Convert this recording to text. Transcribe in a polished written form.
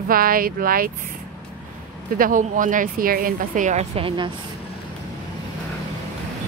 Provide lights to the homeowners here in Paseo Arcenas.